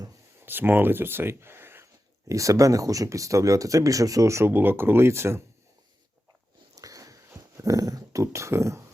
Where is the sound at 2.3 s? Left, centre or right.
Right.